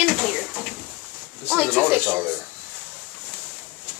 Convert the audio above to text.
Indicator. Only This is an two fixtures. Otis elevator.